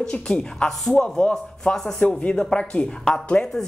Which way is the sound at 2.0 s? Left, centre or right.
Left.